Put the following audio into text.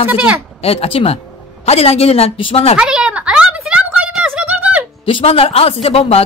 Kapıyı. Evet, açayım mı? Hadi lan gelin lan düşmanlar. Hadi gelin. Ana bir silah mı koydum yanlışlıkla, dur dur. Düşmanlar al size bomba.